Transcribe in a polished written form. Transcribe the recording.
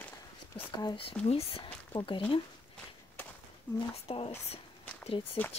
Спускаюсь вниз по горе. У меня осталось 30.